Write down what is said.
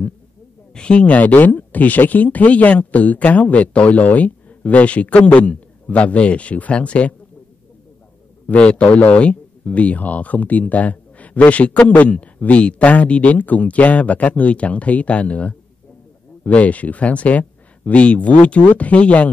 Khi Ngài đến thì sẽ khiến thế gian tự cáo về tội lỗi, về sự công bình và về sự phán xét. Về tội lỗi, vì họ không tin ta. Về sự công bình, vì ta đi đến cùng Cha và các ngươi chẳng thấy ta nữa. Về sự phán xét, vì vua chúa thế gian.